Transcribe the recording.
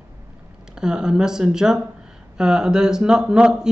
On Messenger. There's not.